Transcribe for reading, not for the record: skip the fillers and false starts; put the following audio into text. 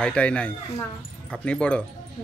ভাইটাই নাই? না। আপনি বড়?